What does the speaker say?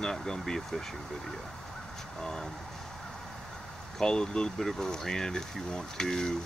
Not going to be a fishing video. Call it a little bit of a rant if you want to.